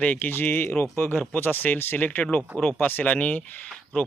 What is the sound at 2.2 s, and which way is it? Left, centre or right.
Speech, centre.